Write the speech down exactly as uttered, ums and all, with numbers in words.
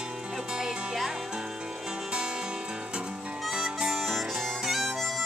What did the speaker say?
Ew.